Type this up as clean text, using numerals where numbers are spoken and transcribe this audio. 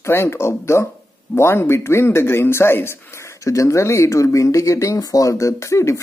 Strength of the bond between the grain size. So generally it will be indicating for the three different.